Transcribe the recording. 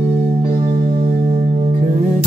그.